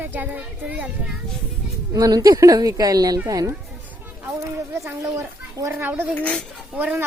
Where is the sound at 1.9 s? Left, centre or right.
Right.